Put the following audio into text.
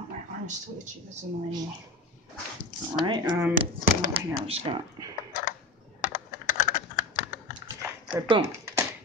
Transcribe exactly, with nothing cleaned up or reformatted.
My arm is still itchy. That's annoying me. All right. Um, oh, here, I'm just gonna. Okay, boom.